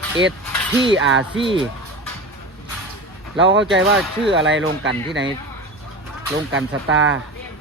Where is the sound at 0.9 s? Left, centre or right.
Right.